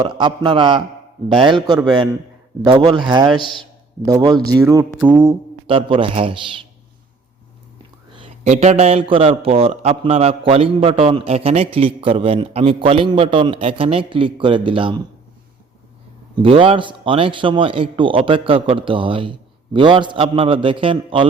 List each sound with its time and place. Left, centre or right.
0.2 s a man's voice: centre
5.6 s a man's voice: right
8.1 s a man's voice: right
16.3 s a man's voice: right